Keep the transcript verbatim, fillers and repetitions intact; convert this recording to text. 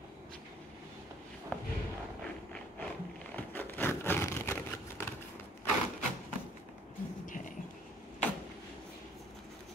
Okay.